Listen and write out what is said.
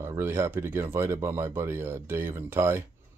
Really happy to get invited by my buddy Dave and Ty.